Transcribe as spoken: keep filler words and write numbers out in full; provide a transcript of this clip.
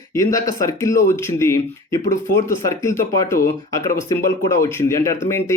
ఇందాక సర్కిల్లో వచ్చింది, ఇప్పుడు ఫోర్త్ సర్కిల్తో పాటు అక్కడ ఒక సింబల్ కూడా వచ్చింది. అంటే అర్థం ఏంటి?